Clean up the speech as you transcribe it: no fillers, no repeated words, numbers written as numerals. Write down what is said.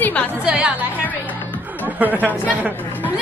戏码是这样，来 Henry，我们。